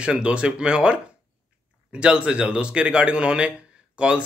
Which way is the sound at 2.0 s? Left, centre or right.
Right.